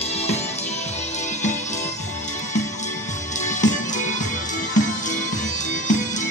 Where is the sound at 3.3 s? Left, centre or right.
Left.